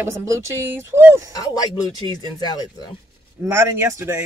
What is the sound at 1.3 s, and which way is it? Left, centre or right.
Speech, centre.